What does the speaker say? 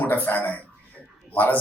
मोठा फॅन आहे. मला.